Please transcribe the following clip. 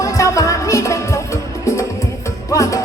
ชาวบ้านที่เป็นคน ว่า